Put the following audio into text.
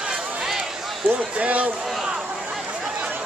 Fourth down.